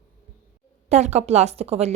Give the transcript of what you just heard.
Терка пластикова для